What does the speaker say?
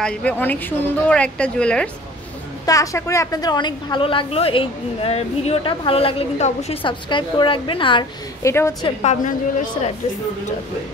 আসবে। অনেক সুন্দর একটা জুয়েলার্স। তো আশা করি আপনাদের অনেক ভালো লাগলো এই ভিডিওটা। ভালো লাগলে কিন্তু অবশ্যই সাবস্ক্রাইব করে রাখবেন। আর এটা হচ্ছে পাবনা জুয়েলার্সের অ্যাড্রেস।